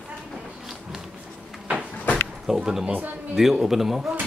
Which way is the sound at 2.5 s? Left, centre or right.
Centre.